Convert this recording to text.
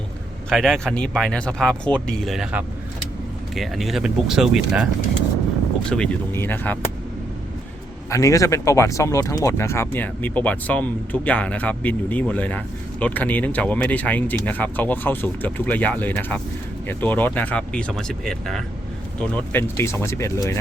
ใครได้คันนี้ไปนะสภาพโคตรดีเลยนะครับ โอเค อันนี้ก็จะเป็น book service นะ book service อยู่ตรงนี้นะครับ อันนี้ก็จะเป็นประวัติซ่อมรถทั้งหมดนะครับเนี่ยมีประวัติซ่อมทุกอย่างนะครับ บิลอยู่นี่หมดเลยนะ รถคันนี้เนื่องจากว่าไม่ได้ใช้จริงๆนะครับเขาก็เข้าศูนย์เกือบทุกระยะเลยนะครับเนี่ยตัวรถนะครับปี 2011 นะ ตัวรถเป็นปี 2011 เลยนะ